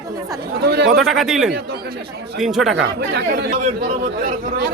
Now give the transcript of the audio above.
কত টাকা দিলেন? 300 টাকা।